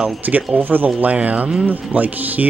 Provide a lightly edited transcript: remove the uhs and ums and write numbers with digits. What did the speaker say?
To get over the land, like here.